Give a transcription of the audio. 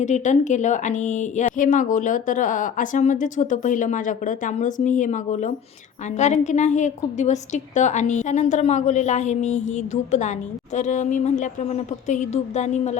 Return केलं आणि हे मागवलं. तर अशामध्येच होतं पहिलं माझ्याकडं, त्यामुळंच मी हे मागवलं आणि कारण की ना हे खूप दिवस टिकतं. आणि त्यानंतर मागवलेलं आहे मी ही धूपदाणी. तर मी म्हणल्याप्रमाणे फक्त ही धूपदाणी मला.